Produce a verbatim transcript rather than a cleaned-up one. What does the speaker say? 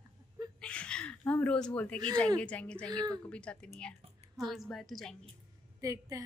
हम रोज़ बोलते हैं कि जाएंगे जाएंगे जाएंगे, पर कभी जाते नहीं है। तो इस बार तो जाएंगे। देखते हैं।